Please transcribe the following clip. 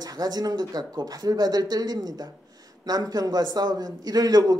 작아지는 것 같고 바들바들 떨립니다. 남편과 싸우면 이러려고.